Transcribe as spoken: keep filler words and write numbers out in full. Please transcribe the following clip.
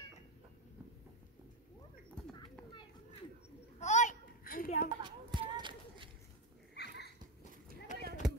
Thôi.